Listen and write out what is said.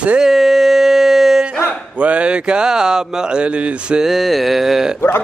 Way kama celise.